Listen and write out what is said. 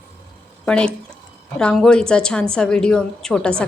पण एक रांगोळीचा छानसा व्हिडिओ छोटासा.